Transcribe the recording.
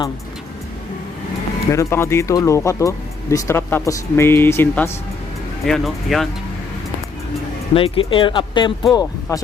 Meron pa nga dito, low cut oh. Distrap tapos may sintas. Ayan oh, yan. Nike Air Uptempo. Kaso